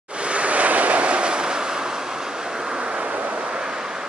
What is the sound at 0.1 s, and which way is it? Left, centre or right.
Waves, right.